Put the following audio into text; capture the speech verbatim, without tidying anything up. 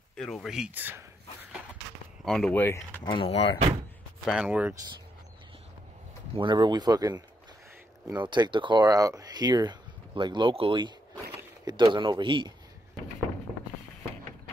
It overheats on the way. I don't know why. Fan works. Whenever we fucking, you know, take the car out here, like locally, it doesn't overheat.